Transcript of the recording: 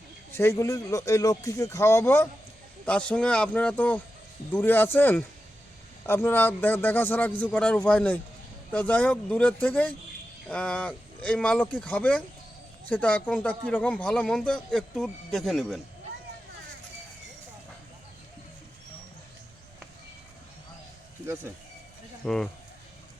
সেইগুলি এই লক্ষ্মীকে খাওয়াবো। তার সঙ্গে আপনারা তো দূরে আছেন, আপনারা দেখা ছাড়া কিছু করার উপায় নেই। তো যাই হোক, দূরের থেকেই এই মা লক্ষ্মী খাবে, সেটা কোনটা কীরকম ভালো মন্দ একটু দেখে নেবেন। ঠিক আছে। হুম।